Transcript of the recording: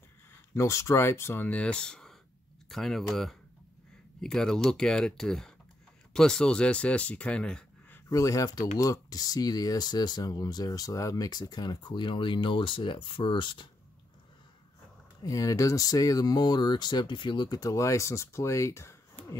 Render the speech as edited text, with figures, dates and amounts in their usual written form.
No stripes on this. Kind of a, you got to look at it to, plus those SS, you kind of really have to look to see the SS emblems there, so that makes it kind of cool. You don't really notice it at first. And it doesn't say the motor except if you look at the license plate.